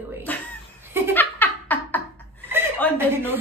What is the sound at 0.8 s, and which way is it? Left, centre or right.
Laughter, centre.